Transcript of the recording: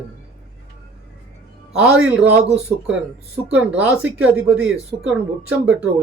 ஆறில் ராகு சுக்கிரன். சுக்கிரன் ராசிக்கு அதிபதி சுக்கிரன் உச்சம் பெற்று.